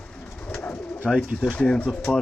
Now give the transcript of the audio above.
Czajki też nie wiem co w parze.